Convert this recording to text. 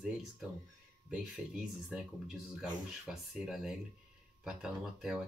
Eles estão bem felizes, né? Como diz os gaúchos, faceiro, alegre, para estar num hotel.